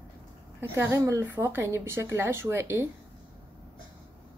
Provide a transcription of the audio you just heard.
هكا غير من الفوق، يعني بشكل عشوائي.